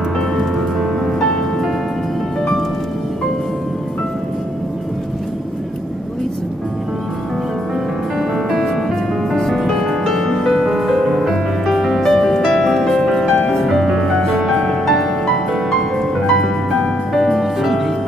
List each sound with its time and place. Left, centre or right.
8.2 s music: centre
9.3 s music: centre
13.7 s music: centre
17.4 s music: centre